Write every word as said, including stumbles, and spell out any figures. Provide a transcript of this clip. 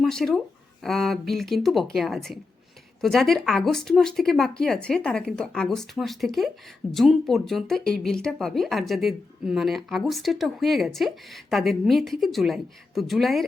মাসেরও বিল কিন্তু বকেয়া আছে। তো যাদের আগস্ট মাস থেকে বাকি আছে, তারা কিন্তু আগস্ট মাস থেকে জুন পর্যন্ত এই বিলটা পাবে। আর যাদের মানে আগস্টেরটা হয়ে গেছে, তাদের মে থেকে জুলাই। তো জুলাইয়ের।